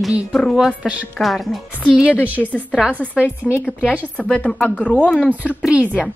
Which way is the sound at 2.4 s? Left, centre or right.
Centre.